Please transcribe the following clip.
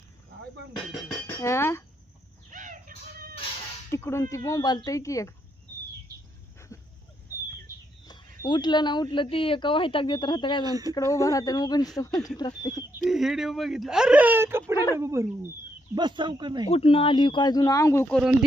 काय बांधलं? हा, तिकडून ती बोंबालतंय की एक. उठलं ना उठलं ती एका वैताग देत राहतं काय जाऊन तिकडं उभं राहतं आणि उभं नुसतं वाटत राहते. ते व्हिडिओ बघितलं, अरे कपडे नको भरू, बसाव का नाही? कुठनं आली काय जुनं आंघोळ करून.